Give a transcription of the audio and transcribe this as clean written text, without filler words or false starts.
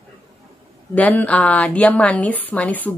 Dan dia manis, manis.